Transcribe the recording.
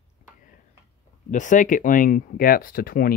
The second wing gaps to 20